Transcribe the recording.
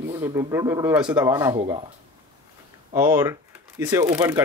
ऐसे दबाना होगा और इसे ओपन कर।